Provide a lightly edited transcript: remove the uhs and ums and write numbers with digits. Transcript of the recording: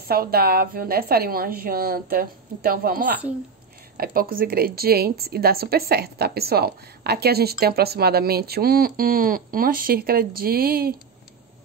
Saudável, né, Sarinha? Uma janta. Então, vamos lá. Sim. Aí, poucos ingredientes e dá super certo, tá, pessoal? Aqui a gente tem aproximadamente uma xícara de...